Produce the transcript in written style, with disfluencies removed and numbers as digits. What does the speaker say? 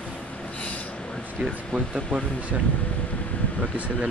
Si quieres, puedo reiniciarlo para que se vea.